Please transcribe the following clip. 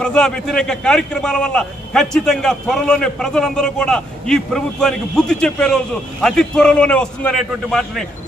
ప్రజా వ్యతిరేక కార్యక్రమాల వల్ల ఖచ్చితంగా త్వరలోనే ప్రజలందరూ కూడా ఈ ప్రభుత్వానికి బుద్ధి చెప్పే రోజు అతి త్వరలోనే వస్తుందనేటువంటి మాటని.